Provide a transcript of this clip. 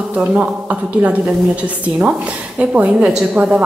Attorno a tutti i lati del mio cestino e poi invece qua davanti.